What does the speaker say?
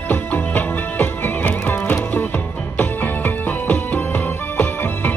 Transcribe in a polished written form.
(no speech)